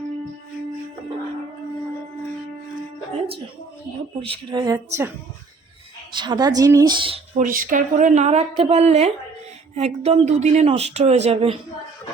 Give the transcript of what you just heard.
বুঝেছো? পরিষ্কার হয়ে যাচ্ছে। সাদা জিনিস পরিষ্কার করে না রাখতে পারলে একদম দুদিনে নষ্ট হয়ে যাবে।